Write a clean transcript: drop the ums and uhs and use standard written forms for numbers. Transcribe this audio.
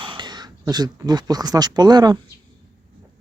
Значить, двохплоскосна шпалера.